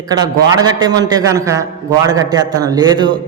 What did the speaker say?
ఇక్కడ గోడ కట్టేయమంటే కనుక గోడ కట్టేస్తాను, లేదు.